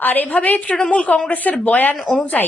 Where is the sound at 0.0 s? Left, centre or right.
Left.